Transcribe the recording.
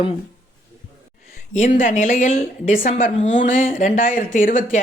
இந்த நிலையில் டிசம்பர் 3, 2020.